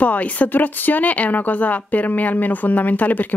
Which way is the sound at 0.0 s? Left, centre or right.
Left.